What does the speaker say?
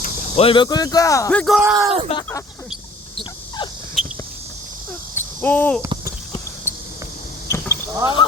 오늘 몇 골일 거야? 100골! 오!